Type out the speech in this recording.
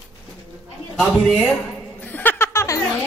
Cabinet.